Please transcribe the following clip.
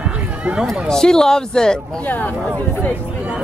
She loves it. Yeah, I was gonna say.